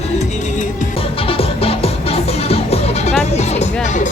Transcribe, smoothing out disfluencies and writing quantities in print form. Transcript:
บ้านผีสิงด้วย